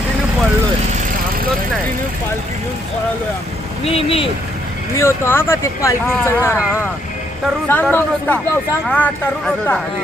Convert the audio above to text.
पळलोय, थांबलोच नाही. पालखी घेऊन पळालोय आम्ही. मी मी मी होतो हा का ते पालखी चढणारा हा. सांग तरुण तरुण होता. भाऊ, सुमित भाऊ, सांग. हा, तरुण होता.